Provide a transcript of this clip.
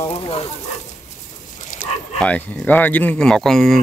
Rồi, có dính một con.